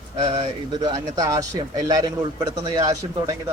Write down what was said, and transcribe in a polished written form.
ഇതൊരു അങ്ങനത്തെ ആശയം എല്ലാവരെയും കൂടെ ഉൾപ്പെടുത്തുന്ന ഈ ആശയം തുടങ്ങിയത്.